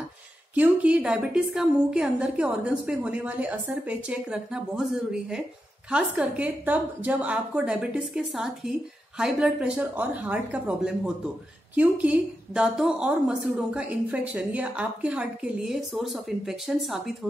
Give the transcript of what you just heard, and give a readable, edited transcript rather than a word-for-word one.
क्योंकि डायबिटीज का मुंह के अंदर के ऑर्गन्स पे होने वाले असर पे चेक रखना बहुत जरूरी है, खास करके तब जब आपको डायबिटीज के साथ ही high blood pressure और हार्ट का प्रॉब्लम हो तो, क्योंकि दांतों और मसूड़ों का इन्फेक्शन ये आपके हार्ट के लिए source of infection साबित हो।